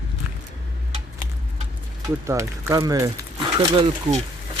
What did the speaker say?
Tutaj szukamy szczebelków.